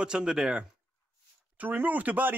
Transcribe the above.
What's under there. To remove the body.